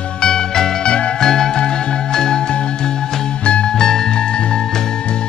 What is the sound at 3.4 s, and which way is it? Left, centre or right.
Music, left.